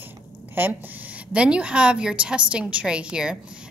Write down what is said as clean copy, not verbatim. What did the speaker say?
Okay. Then you have your testing tray here.